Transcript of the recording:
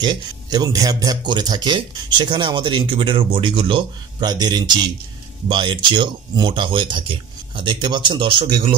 এবং ঢ্যাপ ঢ্যাপ করে থাকে, সেখানে আমাদের ইনকিউবেটরের বডিগুলো প্রায় 1.5 ইঞ্চি বা এর চেয়েও মোটা হয়ে থাকে। আর দেখতে পাচ্ছেন দর্শক, এগুলো।